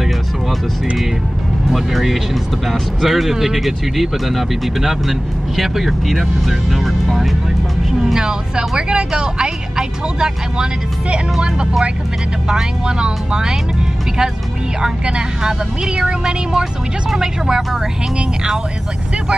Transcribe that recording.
I guess, so we'll have to see what variation's the best. Because I heard that they could get too deep, but then not be deep enough, and then you can't put your feet up because there's no recline like function. No, so we're gonna go. I told Zach I wanted to sit in one before I committed to buying one online because we aren't gonna have a media room anymore, so we just want to make sure wherever we're hanging out is like super